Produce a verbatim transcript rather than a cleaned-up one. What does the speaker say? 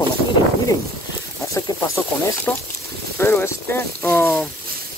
Miren, miren, no sé qué pasó con esto, pero este... Uh,